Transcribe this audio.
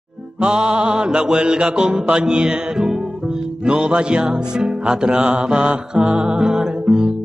A la huelga, compañero, no vayas a trabajar.